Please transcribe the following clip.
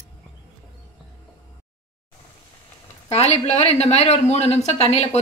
Cauliflower இந்த மாதிரி ஒரு 3 நிமிஷம் தண்ணியில்.